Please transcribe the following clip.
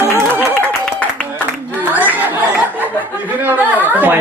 ഇതിനാണോ?